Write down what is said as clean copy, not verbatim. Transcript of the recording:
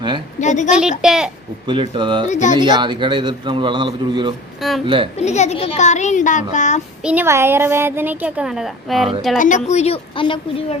ഉപ്പിലിട്ട്. ഉപ്പിലിട്ടത്. പിന്നെ ഈ ആദിക്കട ഇതിട്ട് നമ്മൾ വെള്ളം തിളപ്പിച്ച് കുടിക്കുമല്ലോ, അല്ലേ? പിന്നെ ജാതിക്ക കറി ഉണ്ടാക്കാം. പിന്നെ വയറുവേദനയ്ക്കൊക്കെ നല്ലതാ, വയറിളക്കം. എന്റെ കുരു.